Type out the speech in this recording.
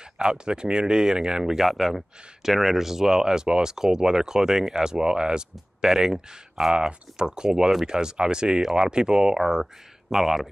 Out to the community. And again, we got them generators as well as cold weather clothing, as well as bedding for cold weather, because obviously a lot of people are, not a lot of